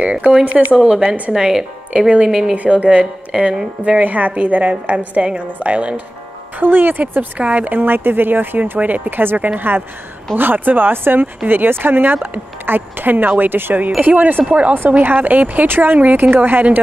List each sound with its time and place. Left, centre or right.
0.0 s a woman's voice: right
1.3 s speech: centre
2.0 s speech: right
2.5 s a woman's voice: right
4.0 s a woman's voice: right
6.6 s speech: right
7.3 s speech: right
8.7 s speech: right